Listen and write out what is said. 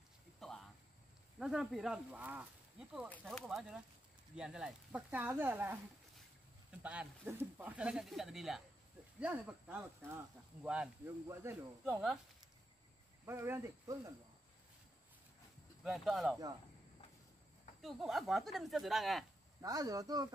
TikTok ah. Nah, sadang viral tu ah. Iyo ko, caro ko baa caro? Diam se lai. Baka se lah. Tempaan. Tempaan. Salah kat tadi lah. Jangan baka, baka. Ungguan. Yo, ungguan se lo. Tu ah. Banyak yang TikTok kan, Bang. Banyak TikTok lo. Ya. Tu ko apa tu dah mesti surang eh. Nah, tu.